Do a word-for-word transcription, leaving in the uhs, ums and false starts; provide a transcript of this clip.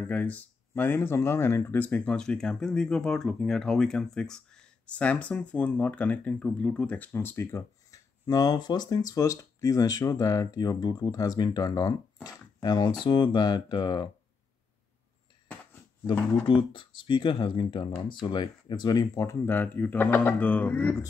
Guys, my name is Amlan, and in today's Make Knowledge Free campaign, we go about looking at how we can fix Samsung phone not connecting to Bluetooth external speaker. Now, first things first, please ensure that your Bluetooth has been turned on, and also that uh, the Bluetooth speaker has been turned on. So like, it's very important that you turn on the Bluetooth